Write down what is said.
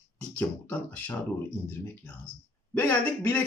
Dik yamuktan aşağı doğru indirmek lazım. Ve geldik bilek.